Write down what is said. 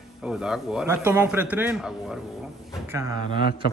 Eu vou dar agora. Vai tomar um pré-treino? Agora vou. Caraca.